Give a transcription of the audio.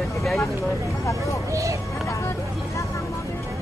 Ini aja nih, Mas.